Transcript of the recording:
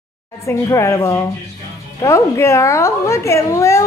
That's incredible. Go, girl. Look at Lily.